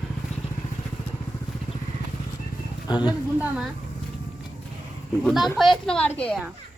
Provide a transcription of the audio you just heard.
గుండామా? గుండామ పోయొచ్చిన వాడికి.